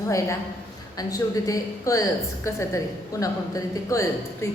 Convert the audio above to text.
व्हायला. आणि शेवटी ते कळलंच कसं तरी, कुणाकोण तरी ते कळलंच.